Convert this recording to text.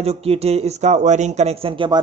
जो किट है इसका वायरिंग कनेक्शन के बारे।